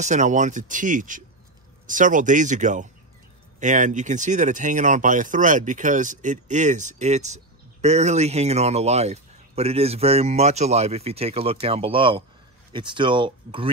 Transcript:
Lesson I wanted to teach several days ago, and you can see that it's hanging on by a thread because it's barely hanging on to life, but it is very much alive. If you take a look down below, it's still green.